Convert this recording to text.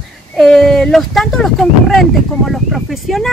Tanto los concurrentes como los profesionales.